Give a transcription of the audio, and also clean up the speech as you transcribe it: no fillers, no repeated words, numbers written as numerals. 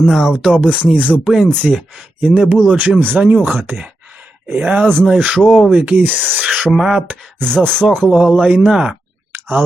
На автобусній зупинці і не було чим занюхати. Я знайшов якийсь шмат засохлого лайна.